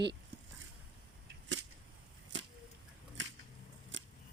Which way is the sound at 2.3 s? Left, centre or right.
Right.